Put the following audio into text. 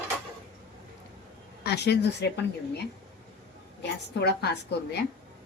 असेच दुसरे पण घेऊया. गॅस थोडा फास्ट करूया.